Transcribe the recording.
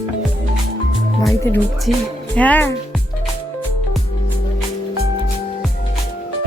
বাড়িতে ঢুকছি। হ্যাঁ।